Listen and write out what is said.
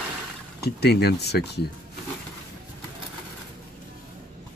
O que que tem dentro disso aqui?